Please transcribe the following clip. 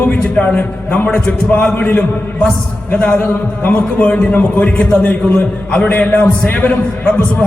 ഉപയോഗിച്ചിട്ടാണ് നമ്മുടെ ചുറ്റുഭാഗങ്ങളിലും ബസ് ഗതാഗതം നമുക്ക് വേണ്ടി നമുക്ക് ഒരുക്കി തന്നിരിക്കുന്നത്. അവരുടെ എല്ലാം സേവനം റബ്ബ്.